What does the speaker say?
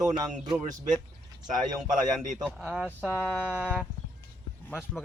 Ng Growers Bet sa iyong palayan dito? Sa mas.